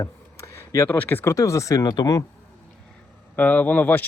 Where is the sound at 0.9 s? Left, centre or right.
Left.